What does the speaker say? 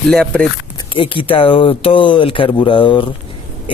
Le he quitado todo el carburador.